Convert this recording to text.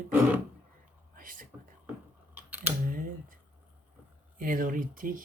Açtık bakın. Evet. Yere doğru ittik.